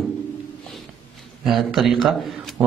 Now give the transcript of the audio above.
بهذه الطريقة.